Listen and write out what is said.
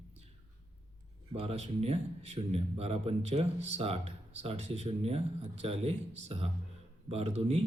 12 0 0, 12 पंच 60, 60 0, हातचे आले 6, 12 दुनी.